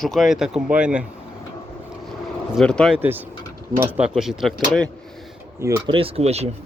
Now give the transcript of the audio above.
Шукаєте комбайни, звертайтесь. У нас також і трактори, і оприскувачі.